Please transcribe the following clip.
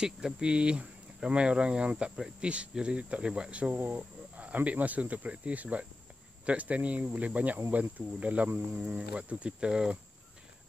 Tapi ramai orang yang tak praktis, jadi tak boleh buat. So ambil masa untuk praktis sebab track stand ni boleh banyak membantu dalam waktu kita.